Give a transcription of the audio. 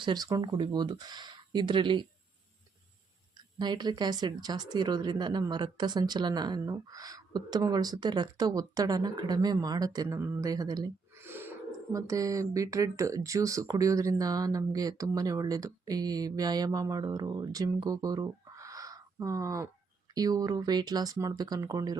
ಸೇರಿಸ್ಕೊಂಡು ಕುಡಿಬೋದು. ಇದರಲ್ಲಿ ನೈಟ್ರಿಕ್ ಆ್ಯಸಿಡ್ ಜಾಸ್ತಿ ಇರೋದ್ರಿಂದ ನಮ್ಮ ರಕ್ತ ಸಂಚಲನವನ್ನು ಉತ್ತಮಗೊಳಿಸುತ್ತೆ, ರಕ್ತ ಒತ್ತಡನ ಕಡಿಮೆ ಮಾಡುತ್ತೆ ನಮ್ಮ ದೇಹದಲ್ಲಿ. ಮತ್ತು ಬೀಟ್ರೂಟ್ ಜ್ಯೂಸ್ ಕುಡಿಯೋದ್ರಿಂದ ನಮಗೆ ತುಂಬಾ ಒಳ್ಳೆಯದು. ಈ ವ್ಯಾಯಾಮ ಮಾಡೋರು, ಜಿಮ್ಗೆ ಹೋಗೋರು, ಇವರು ವೆಯ್ಟ್ ಲಾಸ್ ಮಾಡ್ಬೇಕು ಅಂದ್ಕೊಂಡಿರೋ.